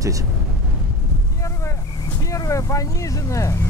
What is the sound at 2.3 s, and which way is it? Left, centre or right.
Vehicle, left.